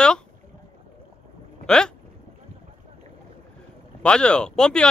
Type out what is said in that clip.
예? 맞아요. 펌핑.